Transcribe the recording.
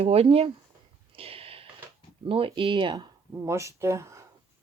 Сьогодні. Ну і можете.